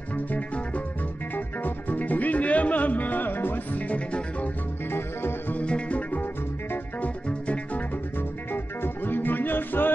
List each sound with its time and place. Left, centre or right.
1.3 s music: left
3.9 s music: left
5.5 s music: left
7.2 s music: left
8.8 s music: left